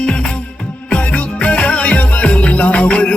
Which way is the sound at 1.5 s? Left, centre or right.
Left.